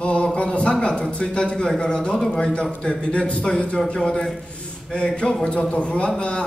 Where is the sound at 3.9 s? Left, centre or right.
Centre.